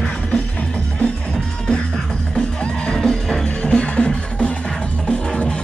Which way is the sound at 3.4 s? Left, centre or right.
Left.